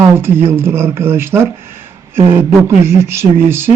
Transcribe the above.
16 yıldır arkadaşlar. 903 seviyesi.